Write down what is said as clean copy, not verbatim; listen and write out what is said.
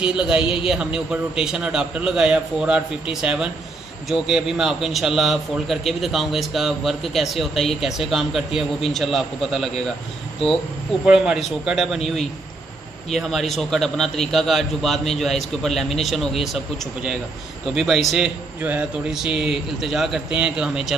चीज़ लगाई है, ये हमने ऊपर रोटेशन अडाप्टर लगाया 4R57, जो कि अभी मैं आपको इंशाल्लाह फोल्ड करके भी दिखाऊंगा इसका वर्क कैसे होता है, ये कैसे काम करती है, वो भी इंशाल्लाह आपको पता लगेगा। तो ऊपर हमारी सॉकेट है बनी हुई, ये हमारी सॉकेट अपना तरीका कार जो बाद में जो है इसके ऊपर लेमिनेशन हो गई, सब कुछ छुप जाएगा। तो अभी भाई से जो है थोड़ी सी इल्तिजा करते हैं कि हमें चल।